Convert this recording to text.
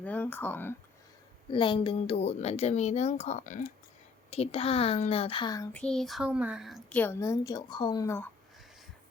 เรื่องของ แรงดึงดูด มันจะมีเรื่องของ ทิศทางแนวทางที่เข้ามาเกี่ยวเนื่องเกี่ยวข้องเนาะ